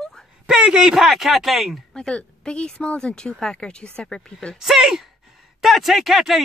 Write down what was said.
Biggie Pac, Kathleen! Michael, Biggie Smalls and Tupac are two separate people. See? That's it, Kathleen!